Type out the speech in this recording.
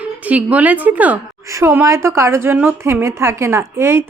ঠিক বলেছি তো? সময় তো কারোর জন্য থেমে থাকে না। এই।